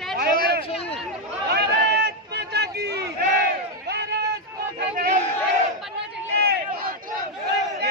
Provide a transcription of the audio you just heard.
भारत माता की। भारत माता की।